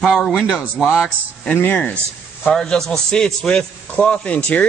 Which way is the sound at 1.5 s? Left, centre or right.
Left.